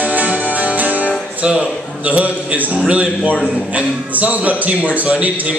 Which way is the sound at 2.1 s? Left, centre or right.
Right.